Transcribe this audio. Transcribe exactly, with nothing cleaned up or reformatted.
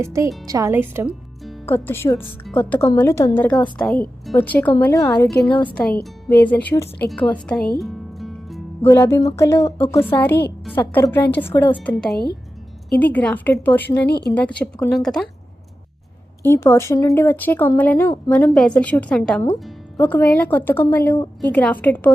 వేస్తే చాలా ఇష్టం. కొత్త షూట్స్, కొత్త కొమ్మలు తొందరగా వస్తాయి. వచ్చే కొమ్మలు ఆరోగ్యంగా వస్తాయి. బేజల్ షూట్స్ ఎక్కువ వస్తాయి. గులాబీ మొక్కలో ఒక్కోసారి సక్కర్ బ్రాంచెస్ కూడా వస్తుంటాయి. ఇది గ్రాఫ్టెడ్ పోర్షన్ అని ఇందాక చెప్పుకున్నాం కదా. ఈ పోర్షన్ నుండి వచ్చే కొమ్మలను మనం బేజల్ షూట్స్ అంటాము. ఒకవేళ కొత్త కొమ్మలు ఈ గ్రాఫ్టెడ్ పోర్షన్.